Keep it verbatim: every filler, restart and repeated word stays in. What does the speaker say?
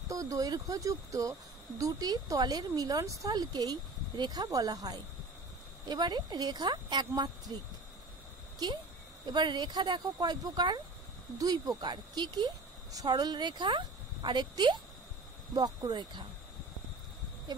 দৈর্ঘ্যযুক্ত দুটি তলের মিলনস্থলকেই রেখা বলা হয়। এবারে রেখা একমাত্রিক কি? এবার রেখা দেখো কয় প্রকার? দুই প্রকার। কি কি? সরল রেখা আর একটি বক্ররেখা।